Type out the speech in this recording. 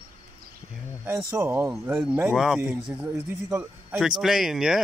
Yeah. And so on. Many things. It's difficult to explain, yeah.